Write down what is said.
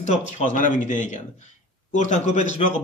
Topdik hozir mana bunga teng ekan. O'rtani ko'paytirish bu yoqqa.